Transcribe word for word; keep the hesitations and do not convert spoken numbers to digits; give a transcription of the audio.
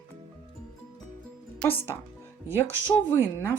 Ось так. Якщо ви на